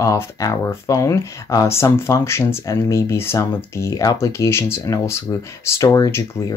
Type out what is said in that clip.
of our phone, some functions and maybe some of the applications and also storage.